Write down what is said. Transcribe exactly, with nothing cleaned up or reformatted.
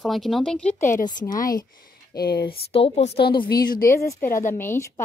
Falando que não tem critério, assim, ai, é, estou postando vídeo desesperadamente.